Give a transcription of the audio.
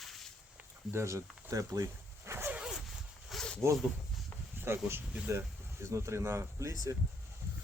Держить теплий воздух. Також іде изнутри на флісі.